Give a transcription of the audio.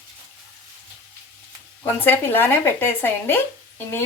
కొంతసేపు ఇలానే పెట్టేసేయండి. ఈ